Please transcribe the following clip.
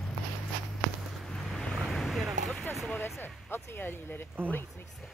Bir tane soba versene. Atın yani ileri. Oraya gitmek isterim.